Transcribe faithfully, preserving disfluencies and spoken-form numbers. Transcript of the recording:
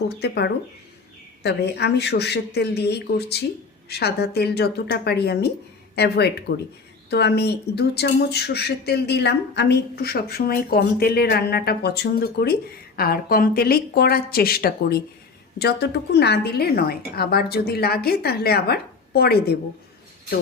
করতে পারো, তবে আমি সর্ষের তেল দিয়েই করছি। সাদা তেল যতটা পারি আমি অ্যাভয়েড করি। তো আমি দু চামচ সর্ষের তেল দিলাম। আমি একটু সবসময় কম তেলে রান্নাটা পছন্দ করি আর কম তেলেই করার চেষ্টা করি, যতটুকু না দিলে নয়। আবার যদি লাগে তাহলে আবার পরে দেব। তো।